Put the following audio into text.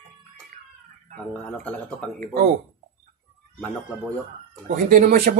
Pang ano talaga to, pang ibon. Oh. Manok labuyo. Oh, hindi naman siya.